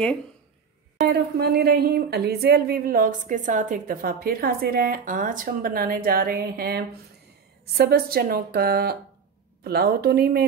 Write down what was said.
रहमानिर्रहीम। Alizeh Alvi vlogs के साथ एक दफ़ा फिर हाजिर हैं। आज हम बनाने जा रहे हैं सब्ज़ चनों का पुलाव। तो नहीं, मैं